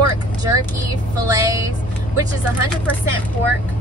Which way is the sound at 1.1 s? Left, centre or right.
Centre.